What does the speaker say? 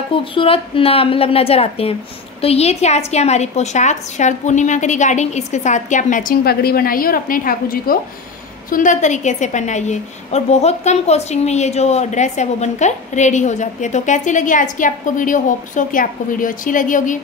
खूबसूरत मतलब नज़र आते हैं। तो ये थी आज की हमारी पोशाक शरद पूर्णिमा के रिगार्डिंग। इसके साथ कि आप मैचिंग पगड़ी बनाइए और अपने ठाकुर जी को सुंदर तरीके से पहनाइए और बहुत कम कॉस्टिंग में ये जो ड्रेस है वो बनकर रेडी हो जाती है। तो कैसी लगी आज की आपको video? Hope so कि आपको वीडियो अच्छी लगी होगी।